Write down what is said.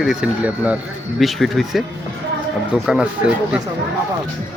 Recently আপনার 20 fit হয়েছে। আর দোকান আছে একটি।